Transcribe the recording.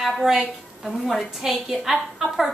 Fabric, and we want to take it. I purchased.